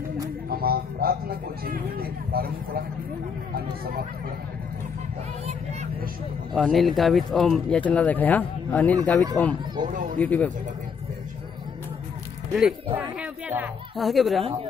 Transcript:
आमा प्रार्थना को जेवी रीते प्रारंभ करा हाटी आणि समाप्त करा हाटी। अनिल गावित ओम या चॅनल देखाय, हा, अनिल गावित ओम YouTube. Ready? હા, કે બરા.